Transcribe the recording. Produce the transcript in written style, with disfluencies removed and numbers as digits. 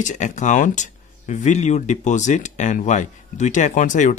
Account will you deposit and why? दुईटा account छ, एउटा।